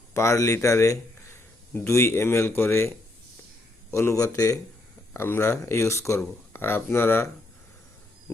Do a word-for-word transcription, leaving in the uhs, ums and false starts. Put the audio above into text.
পার লিটারে দুই এমএল করে অনুপাতে আমরা ইউজ করব। আর আপনারা।